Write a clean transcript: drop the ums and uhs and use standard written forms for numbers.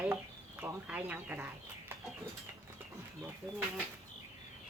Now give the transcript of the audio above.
ของขายหยังก็ได้ บอกได้แน่